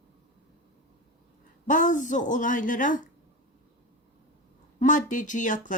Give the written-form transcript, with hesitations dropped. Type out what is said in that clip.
Bazı olaylara maddeci yaklaşan.